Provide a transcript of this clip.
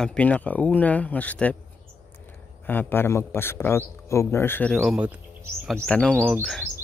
Ang pinakauna nga step para magpa-sprout og nursery o magtanom og.